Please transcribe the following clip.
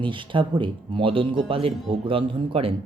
নিষ্ঠা ভরে মদন গোপালের ভোগ রন্ধন করেন।